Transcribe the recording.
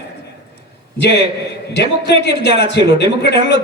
যে ডেমোক্রেটের যারা ছিল, ডেমোক্রেট হলো।